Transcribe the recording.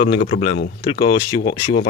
Żadnego problemu, tylko siłowanie.